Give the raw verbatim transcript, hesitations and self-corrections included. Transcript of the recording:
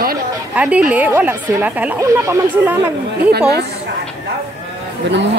Adili, wala sila. Kaya una pa man sila naghipos. Ganun mo.